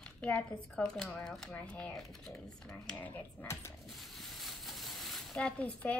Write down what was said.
I got this coconut oil for my hair because my hair gets messy. I got these